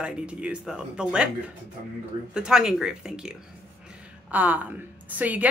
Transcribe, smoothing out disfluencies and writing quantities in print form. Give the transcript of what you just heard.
I need to use, the lip. The tongue and groove. The tongue and groove, thank you. So you get